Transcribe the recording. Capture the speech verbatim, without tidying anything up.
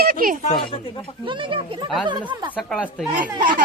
आज सकाळ असतंय.